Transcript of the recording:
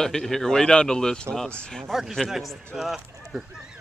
You're way down the list now. Mark is next.